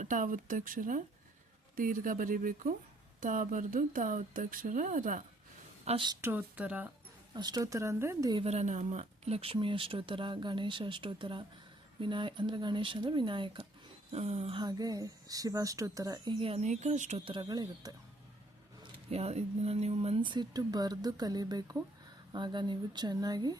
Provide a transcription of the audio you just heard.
ಟಾ ಒತ್ತಕ್ಷರ ದೀರ್ಘ ಬರಿಬೇಕು. ತಾ ಬರೆದು ತಾ ಒತ್ತಕ್ಷರ ರ. ಅಷ್ಟೋತ್ತರ. ಅಷ್ಟೋತ್ತರ ಅಂದರೆ ದೇವರ ನಾಮ. ಲಕ್ಷ್ಮಿ ಅಷ್ಟೋತ್ತರ, ಗಣೇಶ ಅಷ್ಟೋತ್ತರ, ಅಂದರೆ ಗಣೇಶ ಅಂದರೆ ವಿನಾಯಕ, ಹಾಗೆ ಶಿವಾಷ್ಟೋತ್ತರ, ಹೀಗೆ ಅನೇಕ ಅಷ್ಟೋತ್ತರಗಳಿರುತ್ತೆ. ಇದನ್ನು ನೀವು ಮನಸ್ಸಿಟ್ಟು ಬರೆದು ಕಲಿಬೇಕು. ಆಗ ನೀವು ಚೆನ್ನಾಗಿ.